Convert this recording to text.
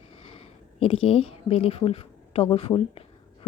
এদিকে বেলি ফুল, টগর ফুল।